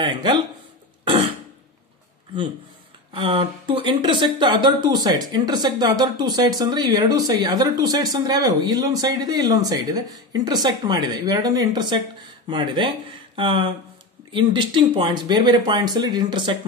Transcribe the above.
Triangle to intersect the other two sides. Intersect the other two sides ಅಂದ್ರೆ ಇವೆರಡು other two sides ಅಂದ್ರೆ ಯಾವ್ಯಾವು? ಇಲ್ಲೊಂದು side ಇದೆ, ಇಲ್ಲೊಂದು ಸೈಡ್ ಇದೆ, ಇಂಟರ್ಸೆಕ್ಟ್ ಮಾಡಿದೆ. ಇವೆರಡನ್ನು ಇಂಟರ್ಸೆಕ್ಟ್ ಮಾಡಿದೆ ಇನ್ ಡಿಸ್ಟಿಂಕ್ಟ್ ಪಾಯಿಂಟ್ಸ್, ಬೇರೆ ಬೇರೆ ಪಾಯಿಂಟ್ಸ್ ಅಲ್ಲಿ ಇಂಟರ್ಸೆಕ್ಟ್.